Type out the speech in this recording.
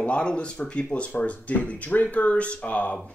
A lot of lists for people as far as daily drinkers,